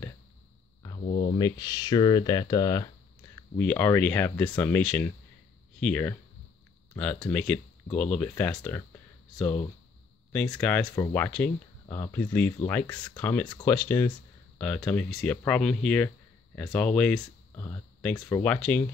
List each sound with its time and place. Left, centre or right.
1.0 s a sound: left
1.4 s speech: centre
10.6 s speech: centre
13.5 s speech: centre
13.7 s speech: centre